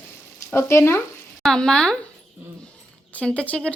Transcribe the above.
ఓకేనా అమ్మా? చింత చిగురు.